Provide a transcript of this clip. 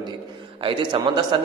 అయితే సమంత.